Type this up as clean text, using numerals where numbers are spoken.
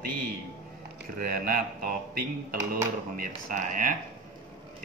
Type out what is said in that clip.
Granat topping telur pemirsa ya.